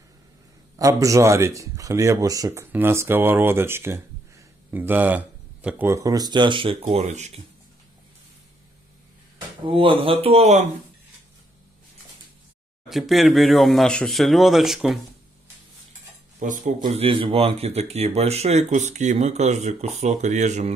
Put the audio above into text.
Обжарить хлебушек на сковородочке до такой хрустящей корочки. Вот, готово. Теперь берем нашу селедочку. Поскольку здесь в банке такие большие куски, мы каждый кусок режем.